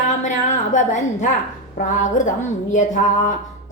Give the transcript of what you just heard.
രാമനാബബന്ധ പ്രാകൃതം യഥാ.